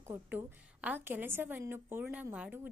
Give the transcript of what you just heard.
ಕೊಟ್ಟು ಆ ಕೆಲಸವನ್ನು ಪೂರ್ಣ ಮಾಡುವುದು.